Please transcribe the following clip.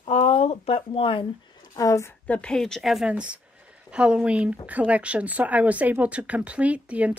All but one of the Paige Evans Halloween collection. So I was able to complete the